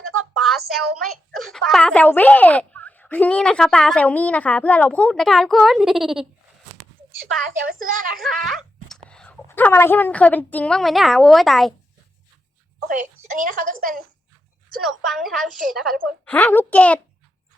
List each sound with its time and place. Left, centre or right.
0.0 s a sound: right
0.3 s a woman's voice: centre
8.2 s a woman's voice: centre
13.4 s a woman's voice: right
14.8 s a woman's voice: centre